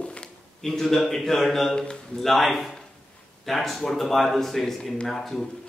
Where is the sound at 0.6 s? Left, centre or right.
Centre.